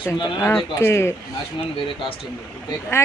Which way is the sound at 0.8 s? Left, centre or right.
Left.